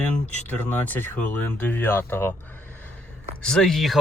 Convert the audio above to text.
14 хвилин 9. Заїхав.